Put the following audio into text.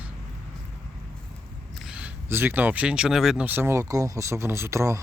З вікна взагалі нічого не видно, все молоко, особливо з утра.